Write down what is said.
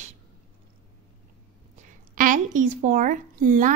L is for lion.